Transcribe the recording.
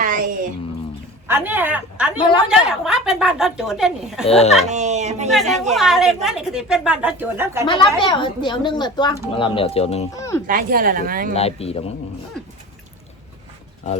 อืม อันนี้มันจะอยากมาเป็นบ้านดอนโจดได้นี่ เออ แม่ แม่แดงว่าอะไรมานี่ก็สิเป็นบ้านดอนโจดแล้วกัน มารับแล้วเดี๋ยวนึงเหรอตัว มาลำแล้วเที่ยวหนึง หลายเทื่อแล้วล่ะมั้ง หลายปีแล้วมั้งเอา